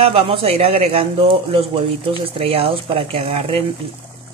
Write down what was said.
Vamos a ir agregando los huevitos estrellados para que agarren.